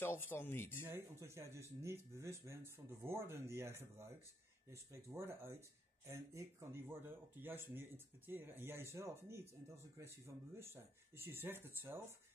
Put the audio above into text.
Zelf dan niet? Nee, omdat jij dus niet bewust bent van de woorden die jij gebruikt. Jij spreekt woorden uit en ik kan die woorden op de juiste manier interpreteren en jij zelf niet. En dat is een kwestie van bewustzijn. Dus je zegt het zelf.